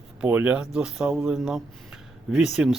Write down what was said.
Поля доставлена. 8.